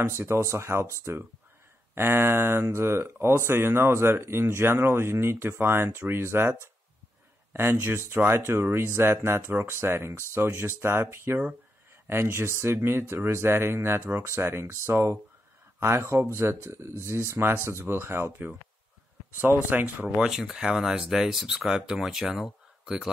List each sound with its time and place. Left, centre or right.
0.0 s speech: right
2.0 s speech: right
7.8 s speech: right
20.2 s speech: centre